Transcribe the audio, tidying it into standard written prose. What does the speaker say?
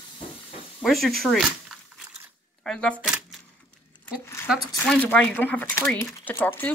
Where's your tree? I left it. That explains why you don't have a tree to talk to.